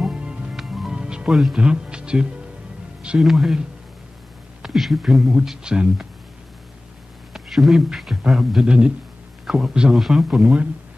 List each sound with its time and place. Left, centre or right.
0.0 s music: centre
0.6 s music: centre
1.3 s speech: centre
1.6 s speech: centre
3.2 s speech: centre
4.6 s speech: centre
7.3 s speech: centre
8.6 s speech: centre
9.5 s a man's voice: centre